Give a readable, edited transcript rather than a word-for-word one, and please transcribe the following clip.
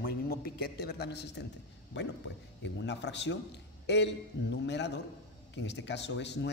El mismo piquete, ¿verdad, mi asistente? Bueno, pues en una fracción, el numerador, que en este caso es 9,